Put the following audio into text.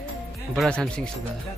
Bura Samsing suga.